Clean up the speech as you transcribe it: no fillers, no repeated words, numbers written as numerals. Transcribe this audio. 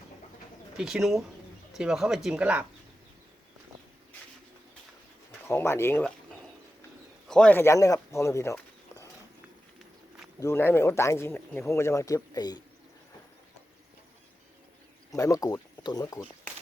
พริกขี้หนูที่ว่าเขาไปจิ้มกระลาบ ของบ้านเองหรือเปล่า ขอให้ขยันนะครับพ่อแม่พี่น้อง อยู่ไหนไม่อดตายจริงๆนี่ผมก็จะมาเก็บไอ้ ใบมะกรูดต้นมะกรูด